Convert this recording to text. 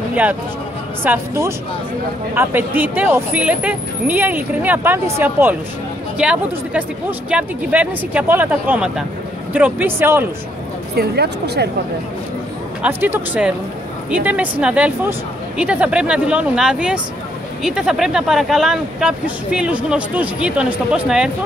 Δουλειά τους. Σε αυτούς απαιτείται, οφείλεται μία ειλικρινή απάντηση από όλους. Και από τους δικαστικούς και από την κυβέρνηση και από όλα τα κόμματα. Ντροπή σε όλους. Στη δουλειά τους πώς έρχονται; Αυτοί το ξέρουν. Είτε με συναδέλφους, είτε θα πρέπει να δηλώνουν άδειες, είτε θα πρέπει να παρακαλάν κάποιους φίλους γνωστούς γείτονες το πώς να έρθουν.